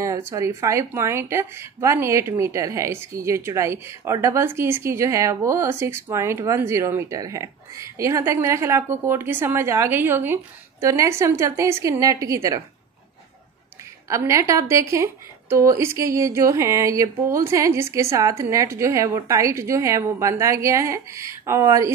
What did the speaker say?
Sorry 5.18 metre है इसकी ये चौड़ाई, और डबल्स की इसकी जो है वो 6.10 मीटर है। यहाँ तक मेरा ख्याल आपको कोट की समझ आ गई होगी। तो नेक्स्ट हम चलते हैं इसके नेट की तरफ। अब नेट आप देखें तो इसके ये जो हैं ये पोल्स हैं जिसके साथ नेट जो है वो टाइट जो है वो बांधा गया है और।